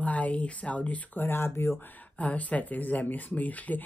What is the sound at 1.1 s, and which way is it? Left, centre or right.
Speech, left.